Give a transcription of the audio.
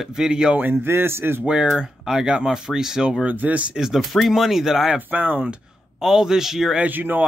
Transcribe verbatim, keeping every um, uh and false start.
Video, and this is where I got my free silver. This is the free money that I have found all this year. As you know,